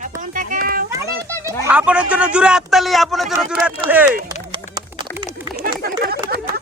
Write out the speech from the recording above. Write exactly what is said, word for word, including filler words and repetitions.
আপনের জন্য জুড়ে হাততালি, আপনের জন্য জুড়ে হাততালি।